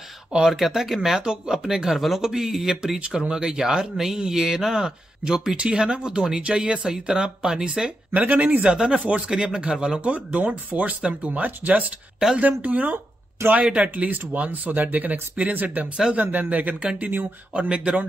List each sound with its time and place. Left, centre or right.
0.5 s speech: centre
8.1 s speech: right
8.6 s speech: right
17.6 s speech: right